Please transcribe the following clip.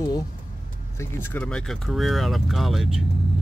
I think he's going to make a career out of college.